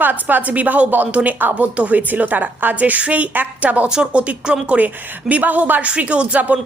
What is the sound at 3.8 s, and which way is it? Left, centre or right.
A woman's voice, centre.